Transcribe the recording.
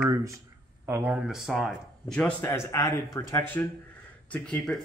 Screws along the side, just as added protection to keep it.